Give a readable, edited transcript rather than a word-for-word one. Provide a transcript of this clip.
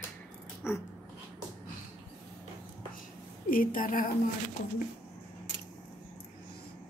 ಈ ತರಹ ಮಾಡಿಕೊಂಡು.